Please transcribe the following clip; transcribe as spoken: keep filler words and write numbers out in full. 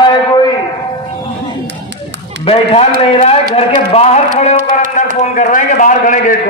है कोई बैठा नहीं रहा है, घर के बाहर खड़े होकर अंदर फोन कर रहे हैं कि बाहर खड़े गेट।